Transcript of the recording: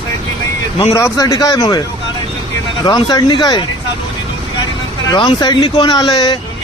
मग wrong side काय? मग रॉंग साईडनी काय? रॉंग साईडनी कोण आलंय?